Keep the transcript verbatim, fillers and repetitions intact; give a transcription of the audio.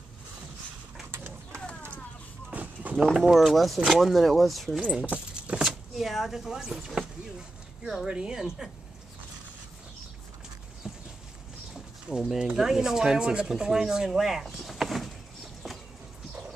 No more or less of one than it was for me. Yeah, that's a lot easier for you. You're already in. Old man getting his Now you know why I wanted tenses to put the liner confused. in last.